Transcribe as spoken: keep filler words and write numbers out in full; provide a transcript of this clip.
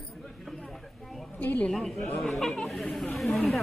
ये ले ला।